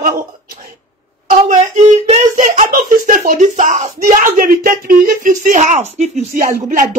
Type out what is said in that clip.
Oh, well, they say, I no fit stay for this house. The house dey irritate me. If you see house, if you see house, you go be like.